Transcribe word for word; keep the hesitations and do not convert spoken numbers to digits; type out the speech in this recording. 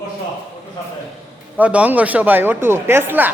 ও দঙ্গর্ষ ভাই, ওটু টেসলা।